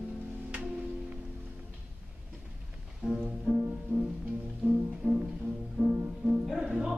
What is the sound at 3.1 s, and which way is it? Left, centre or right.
Music, centre.